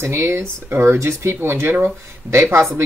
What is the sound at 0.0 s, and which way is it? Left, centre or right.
Speech, right.